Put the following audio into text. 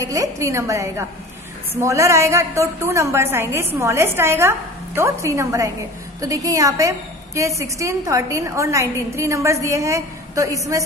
के लिए 3 नंबर आएगा। स्मॉलर आएगा तो 2 नंबर्स आएंगे, स्मॉलेस्ट आएगा तो 3 नंबर आएंगे। तो देखिए यहाँ पे कि 16, 13 और 19 3 नंबर्स दिए हैं, तो इसमें।